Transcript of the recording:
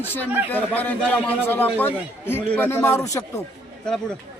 300 metre पर्यंतच्या माणसाला आपण हिटपणे मारू शकतो. चला पुढं.